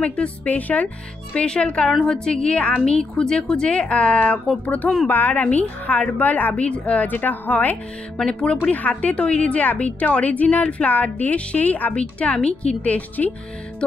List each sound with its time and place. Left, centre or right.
0.0 s a woman's voice: left
1.3 s a woman's voice: left
7.1 s a woman's voice: left
8.3 s a woman's voice: left